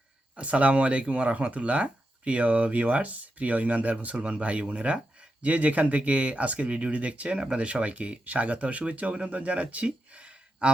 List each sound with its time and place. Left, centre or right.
0.3 s speech: right